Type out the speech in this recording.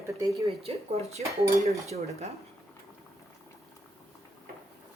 അടുപ്പത്തേക്ക് വെച്ച് കുറച്ച് ഓയിൽ ഒഴിച്ചു കൊടുക്കാം.